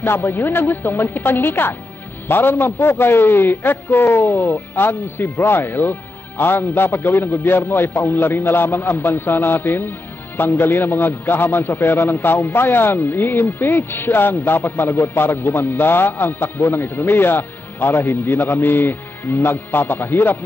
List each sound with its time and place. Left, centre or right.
0.4 s speech: left
0.7 s a man's voice: left
4.9 s speech: left
5.4 s a man's voice: left